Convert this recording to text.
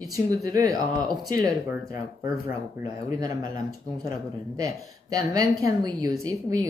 이 친구들을 auxiliary verb라고 불러요. 우리나라 말로 하면 조동사라고 부르는데 then when can we use it? We